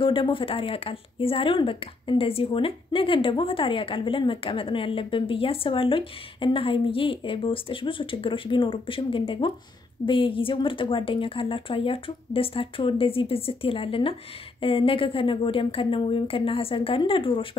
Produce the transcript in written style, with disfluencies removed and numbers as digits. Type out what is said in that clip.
ደግሞ ፈጣሪ ያውቃል። የዛሬውን በቃ እንደዚህ ሆነ፣ ነገን ደግሞ ፈጣሪ ያውቃል ብለን መቀመጥ ነው ያለብን ብዬ አስባለሁኝ። እና ሀይሚዬ በውስጥሽ ብዙ ችግሮች ቢኖሩብሽም ግን ደግሞ በየጊዜው ምርጥ ጓደኛ ካላችሁ አያችሁ ደስታችሁ እንደዚህ ብዝት ይላልና ነገ ከነገ ወዲያም ከነሙቢም ከነ ሀሰን ጋር እንደ ድሮሽ።